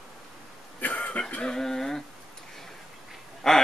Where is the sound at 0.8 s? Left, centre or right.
Left.